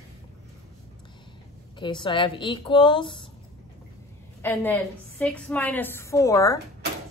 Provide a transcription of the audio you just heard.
Okay, so I have equals, and then 6 minus 4.